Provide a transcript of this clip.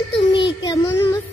তুমি কেমন?